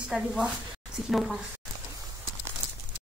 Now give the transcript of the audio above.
Allez voir ce qu'il en pense.